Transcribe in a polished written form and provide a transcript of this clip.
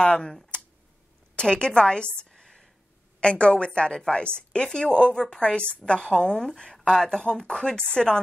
Take advice and go with that advice. If you overprice the home, the home could sit on